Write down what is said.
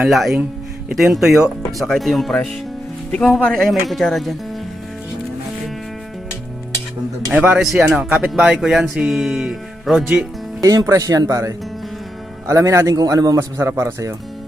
Ang laing. Ito yung tuyo, saka ito yung fresh. Tikman mo pare, ay may kutsara dyan. Ay pare si ano, kapitbahay ko yan si Rogie. Yan yung fresh yan pare. Alamin natin kung ano ba mas masarap para sa'yo.